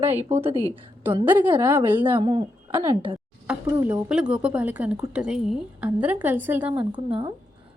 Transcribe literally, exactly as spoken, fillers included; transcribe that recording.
అయిపోతుంది, తొందరగా రా వెళ్దాము అని అంటారు. అప్పుడు లోపల గోపబాలిక అనుకుంటుంది, అందరం కలిసి వెళ్దాం అనుకున్నాం.